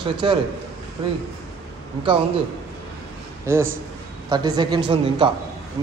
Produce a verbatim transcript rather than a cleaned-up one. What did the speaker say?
Stretch చేయాలి. Three, ఇంకా ఉంది. Yes, thirty seconds ఉంది ఇంకా.